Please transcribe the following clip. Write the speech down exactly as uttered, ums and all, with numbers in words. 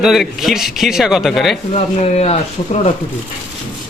আপনাদের ক্ষীর ক্ষীরসা কত করে? আপনার সতেরোটা খুঁটি।